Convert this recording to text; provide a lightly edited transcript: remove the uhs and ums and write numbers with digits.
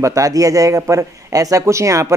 बता दिया जाएगा, पर ऐसा कुछ यहाँ पर।